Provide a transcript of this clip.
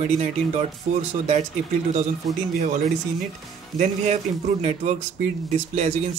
2019.4, so that's April 2014, we have already seen it. Then we have improved network speed display. As you can